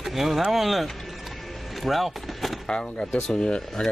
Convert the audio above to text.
Yo, that one, look. Ralph. I haven't got this one yet. I got.